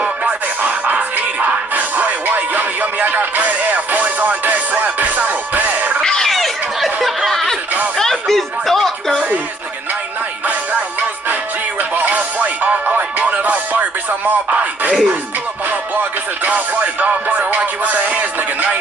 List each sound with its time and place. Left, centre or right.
0.6 s music: right
6.2 s a sound: centre
11.9 s music: right
16.0 s music: right